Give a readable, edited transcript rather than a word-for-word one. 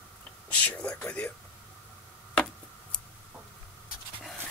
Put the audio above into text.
Share that with you.